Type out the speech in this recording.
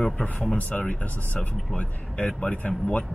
Your performance salary as a self-employed at Bodytime. What